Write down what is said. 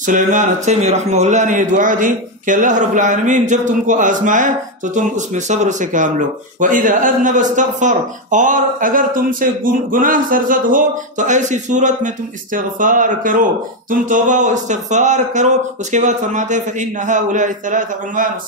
सुलैमान अत्तैमी रहमहुल्लाह ने ये दुआ दी कि अल्लाह रब्बुल आलमीन जब तुमको आजमाए तो तुम उसमें सब्र से काम लो। व इज़ा अज़नब इस्तग़फ़र, और अगर तुमसे गुनाह सरज़द हो तो ऐसी सूरत में तुम इस्तिग़फ़ार करो, तुम तौबा व इस्तिग़फ़ार करो। उसके बाद फरमाते हैं फ़इन्न हाउलाइ सलासा उन्वान।